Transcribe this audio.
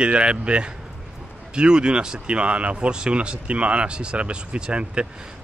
Richiederebbe più di una settimana, forse una settimana sì sarebbe sufficiente.